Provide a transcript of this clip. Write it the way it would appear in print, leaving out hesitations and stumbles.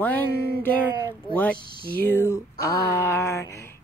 Wonder what you are.